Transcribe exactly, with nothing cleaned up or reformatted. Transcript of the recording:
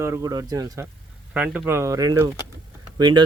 Door కూడా original sir. Front రెండు Windows.